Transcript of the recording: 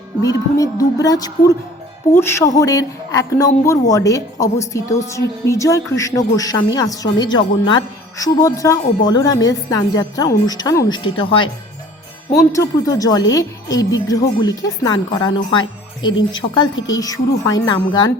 বীরভূমের দুবরাজপুর পুর শহরের ১ নম্বর ওয়ার্ডে অবস্থিত শ্রী বিজয় কৃষ্ণ গোস্বামী আশ্রমে জগন্নাথ, সুভদ্রা ও বলরামের স্নানযাত্রা অনুষ্ঠান অনুষ্ঠিত হয়। মন্ত্রপুত জলে এই বিগ্রহগুলিকে স্নান করানো হয়। এদিন সকাল থেকেই শুরু হয় নামগান।